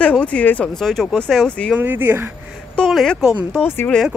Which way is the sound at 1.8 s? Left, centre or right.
Right.